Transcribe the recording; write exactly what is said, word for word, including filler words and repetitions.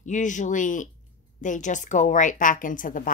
Usually they just go right back into the